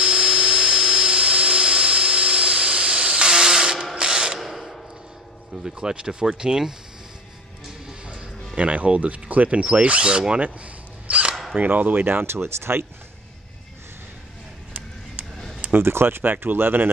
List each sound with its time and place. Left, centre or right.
0.0 s a sound: centre
3.9 s mechanisms: centre
4.4 s mechanisms: centre
5.6 s speech: centre
7.8 s music: centre
8.5 s speech: right
10.4 s a sound: right
11.5 s speech: right
15.7 s speech: right